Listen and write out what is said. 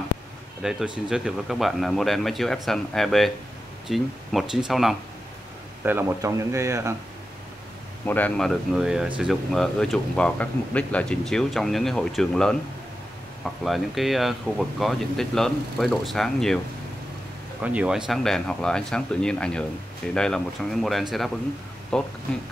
Ở đây tôi xin giới thiệu với các bạn là model máy chiếu Epson EB 1965. Đây là một trong những cái model mà được người sử dụng ưa chuộng vào các mục đích là trình chiếu trong những cái hội trường lớn hoặc là những cái khu vực có diện tích lớn với độ sáng nhiều, có nhiều ánh sáng đèn hoặc là ánh sáng tự nhiên ảnh hưởng. Thì đây là một trong những model sẽ đáp ứng tốt.